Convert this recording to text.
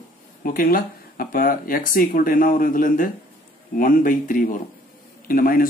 ஓகேங்களா? அப்போ X equal to என்ன வரும்? இதுலேருந்து 1/3 வரும். இந்த மைனஸ்.